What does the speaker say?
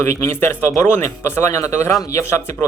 Міністерства оборони. Посилання на телеграм є в шапці профілю.